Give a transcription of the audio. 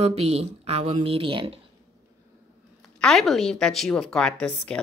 Will be our median. I believe that you have got this skill.